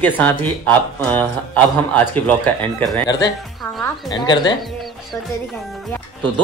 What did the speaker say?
के साथ ही आप अब हम आज के ब्लॉग का एंड कर रहे हैं। कर दें? हाँ, एंड कर दें? सोते दिखाएंगे। तो।